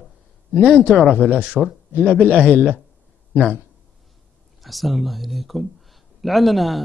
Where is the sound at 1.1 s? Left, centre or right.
Left; by 2.6 s centre.